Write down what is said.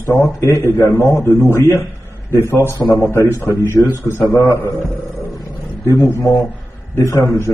Et également de nourrir des forces fondamentalistes religieuses, que ça va des mouvements des frères musulmans.